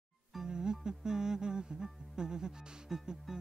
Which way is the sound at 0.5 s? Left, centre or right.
Centre.